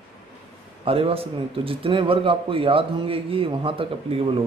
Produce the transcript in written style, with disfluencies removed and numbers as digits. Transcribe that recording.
अरे बात समझ, तो जितने वर्ग आपको याद होंगे ये वहाँ तक एप्लीकेबल होगा।